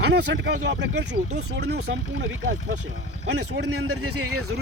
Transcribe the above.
આનો છંટકાવ જો આપણે કરશું તો છોડનો સંપૂર્ણ વિકાસ થશે અને છોડની અંદર જે છે એ જરૂરી.